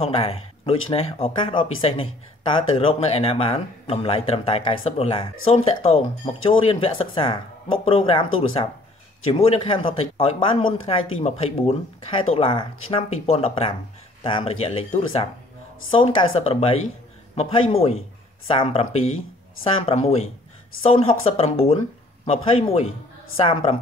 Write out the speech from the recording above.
ផងដែរ។ ដូច្នេះឱកាសដ៏ពិសេសនេះតើទៅរកនៅឯណាបានតម្លៃត្រឹមតែ90ដុល្លារសូមតាក់ទងមកចូលរៀនវគ្គសិក្សាបុកប្រូក្រាមទូរស័ព្ទជាមួយនឹង Camtotech ឲ្យបានមុនថ្ងៃទី24ខែតុលាឆ្នាំ2015តាមរយៈលេខទូរស័ព្ទ098 21 37 36 069 21 37។